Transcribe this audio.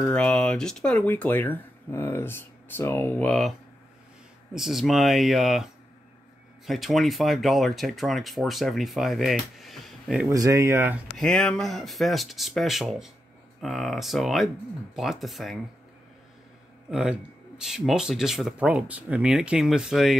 Just about a week later. This is my my $25 Tektronix 475A. It was a Hamfest special. So I bought the thing mostly just for the probes. I mean, it came with a